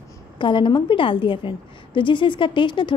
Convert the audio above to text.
काला नमक भी डाल दिया फ्रेंड, तो जिससे इसका टेस्ट ना थोड़ा।